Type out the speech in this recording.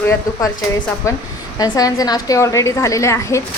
करूयात दुपारच्या वेळेस आपण, कारण सगळ्यांचे नाश्ते ऑलरेडी झालेले आहेत.